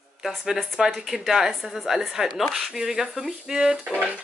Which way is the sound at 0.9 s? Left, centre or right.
Centre.